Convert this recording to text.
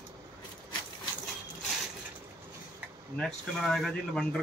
Next colour आएगा जी lavender.